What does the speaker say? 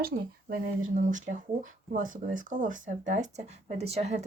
Ви на вірному шляху, у вас обов'язково все вдасться, ви досягнете.